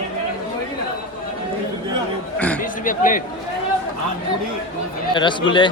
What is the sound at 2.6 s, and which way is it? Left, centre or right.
Speech, left.